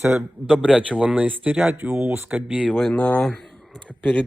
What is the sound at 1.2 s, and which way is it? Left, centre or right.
Speech, right.